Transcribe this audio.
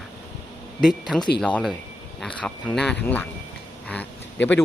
ดิสทั้ง 4 ล้อเลยนะครับ ทั้งหน้าทั้งหลังนะฮะเดี๋ยวไปดู